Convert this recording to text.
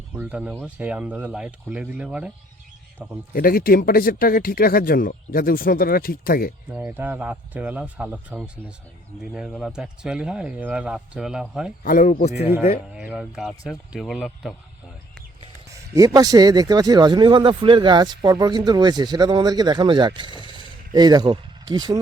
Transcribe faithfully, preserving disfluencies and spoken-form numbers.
ফুলটা নেবো সেই আন্দাজে লাইট খুলে দিলে পারে তখন। এটা কি টেম্পারেচারটাকে ঠিক রাখার জন্য, যাতে উষ্ণতাটা ঠিক থাকে? না, এটা রাত্রেবেলাও সালোক সংশ্লেষ হয়, দিনের বেলা তো অ্যাকচুয়ালি হয়, এবার রাত্রেবেলা হয় আলোর উপস্থিতিতে। হ্যাঁ, এবার গাছের ডেভেলপটা ভালো হয়। এ পাশে দেখতে পাচ্ছি রজনীগন্ধা ফুলের গাছ পরপর কিন্তু রয়েছে, সেটা তোমাদেরকে দেখানো যাক। এই দেখো কি সুন্দর।